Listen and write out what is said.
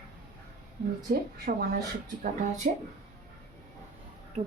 নিচে সব আনাজ সবজি কাটা আছে। তো।